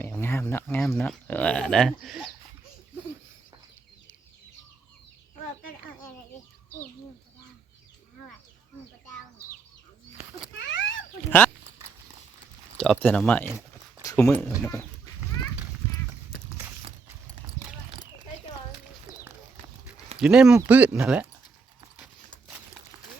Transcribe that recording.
งามเนาะ งามเนาะ ว่านะ ฮะ จอบแต่หน่อไม้ซุมื้อเนาะ อยู่ในพื้นนั่นแหละ